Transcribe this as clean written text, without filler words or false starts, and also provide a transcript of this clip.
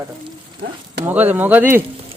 Mug De, mug the.